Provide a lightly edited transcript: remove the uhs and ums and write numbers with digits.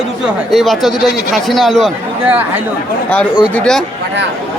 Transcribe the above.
এই বাচ্চা দুটা কি খাসি না আলুয়ান? আর ওই দুটা?